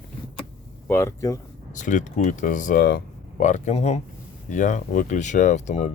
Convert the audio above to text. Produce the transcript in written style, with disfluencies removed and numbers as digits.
Паркінг. Слідкуйте за паркінгом. Я виключаю автомобіль.